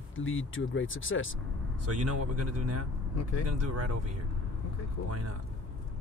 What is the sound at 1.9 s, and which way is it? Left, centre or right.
Speech, right.